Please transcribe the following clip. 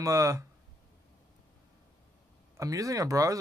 I'm using a browser.